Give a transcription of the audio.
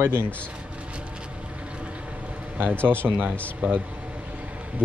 Weddings. It's also nice, but